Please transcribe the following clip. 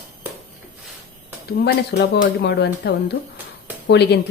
ತುಂಬಾ ಸುಲಭವಾಗಿ ಮಾಡುವಂಥ ಒಂದು ಹೋಳಿಗೆ.